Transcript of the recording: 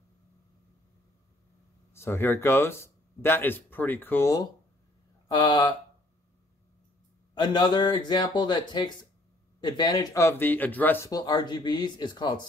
So here it goes. That is pretty cool. Another example that takes advantage of the addressable RGBs is called